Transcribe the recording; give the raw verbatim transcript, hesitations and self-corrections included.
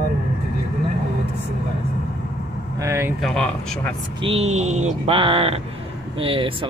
Um perigo, né? O outro celular. É, então, ó, churrasquinho, bar, é,